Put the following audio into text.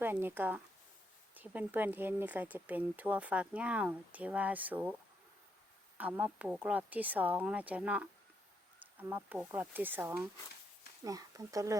พื่อนๆนี่ก็ ที่เพื่อนๆเห็นนี่ก็จะเป็นถั่วฝักยาวที่ว่าสุ เอามาปลูกรอบที่สองนะจ๊ะเนาะ เอามาปลูกรอบที่สอง เนี่ยเพิ่นก็เริ่ม